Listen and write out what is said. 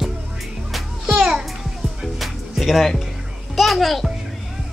Here. Say goodnight. Good night.